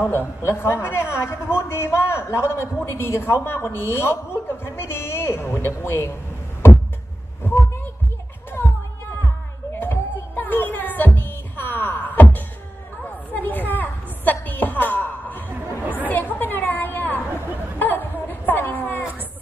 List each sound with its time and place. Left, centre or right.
0.1 s a man's voice: left
7.4 s heart sounds: left
9.8 s music: left
13.0 s a sound: left
16.1 s chatter: left
17.7 s a sound: left